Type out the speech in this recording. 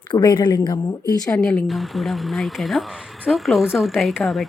కుబేరలింగము, ఈశాన్యలింగం కూడా ఉన్నాయి కదా. సో క్లోజ్ అవుతాయి కాబట్టి.